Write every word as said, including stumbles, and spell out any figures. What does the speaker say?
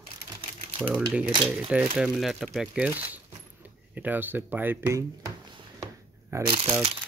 Welding, এটা এটা এটা মিলে একটা প্যাকেজ। এটা হচ্ছে পাইপিং, আর এটা হচ্ছে।